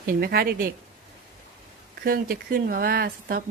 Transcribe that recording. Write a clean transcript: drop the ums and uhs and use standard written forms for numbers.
เห็นไหมคะเด็กๆ เครื่องจะขึ้นมาว่า stop.